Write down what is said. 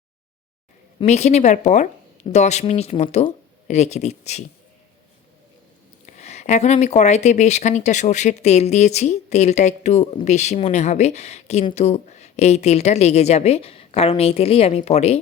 মেখে নেবার পর 10 মিনিট মতো রেখে দিচ্ছি। এখন আমি কড়াইতে বেশ খানিকটা সর্ষের তেল দিয়েছি। তেলটা একটু বেশি মনে হবে, কিন্তু এই তেলটা লেগে যাবে, কারণ এই তেলেই আমি পরে।